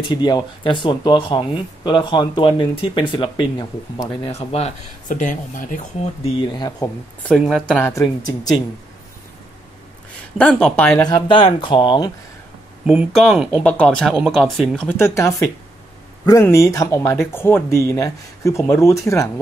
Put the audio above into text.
ทีเดียว แต่ส่วนตัวของตัวละครตัวหนึ่งที่เป็นศิลปินเนี่ยโหผมบอกได้เลยนะครับว่าแสดงออกมาได้โคตรดีเลยครับผมซึ้งและตราตรึงจริง ๆ ด้านต่อไปนะครับ ด้านของ มุมกล้ององค์ประกอบฉากองค์ประกอบศิลป์คอมพิวเตอร์กราฟิก เรื่องนี้ทำออกมาได้โคตรดีนะ คือผมมารู้ที่หลัง